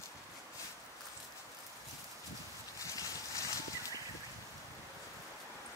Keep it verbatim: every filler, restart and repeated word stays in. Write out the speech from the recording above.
(no speech)